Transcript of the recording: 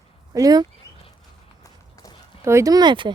Alo. Doydun mu Efe?